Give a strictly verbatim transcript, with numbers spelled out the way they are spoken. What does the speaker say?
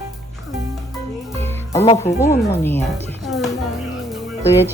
엄마 보고 good morning 해야지. 그.